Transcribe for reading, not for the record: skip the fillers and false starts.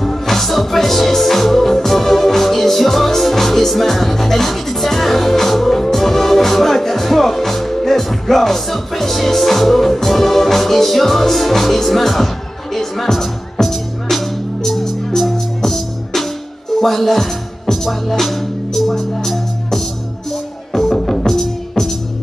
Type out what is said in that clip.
So precious, it's yours, it's mine. And look at the time. Let's go. Let's go. So precious, it's yours, it's mine, it's mine, it's mine. Voila, voila, voila.